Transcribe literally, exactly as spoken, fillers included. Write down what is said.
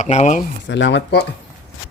Nga, ma'am. Salamat po.